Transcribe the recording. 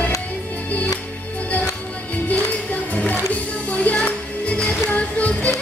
Святі, подаровані дітям, Україна моя, ти найкраща у світі.